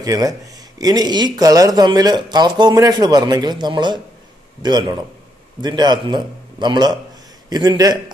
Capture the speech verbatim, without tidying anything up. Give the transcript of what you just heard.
ചെയ്യുന്നത്. ഇനി ഈ കളർ തമ്മിൽ കളർ കോമ്പിനേഷൻ വരണമെങ്കിൽ നമ്മൾ ഇത് കണ്ടോണം. ഇതിന്റെ അകത്തുനിന്ന് നമ്മൾ ഇതിന്റെ.